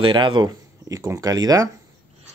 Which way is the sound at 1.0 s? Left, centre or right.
Right.